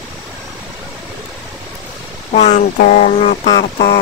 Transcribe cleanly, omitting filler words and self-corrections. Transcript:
Bantu ngetartel.